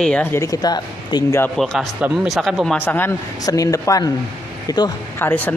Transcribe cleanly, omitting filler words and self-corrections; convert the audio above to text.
Ya. Jadi kita tinggal full custom. Misalkan pemasangan Senin depan, itu hari Senin.